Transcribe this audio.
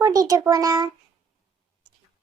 கூட்டிட்டு போனா.